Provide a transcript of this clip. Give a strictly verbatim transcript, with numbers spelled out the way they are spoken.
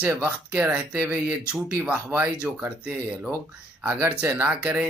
वक्त के रहते हुए ये झूठी वाहवाही जो करते हैं ये लोग, अगरचे ना करें।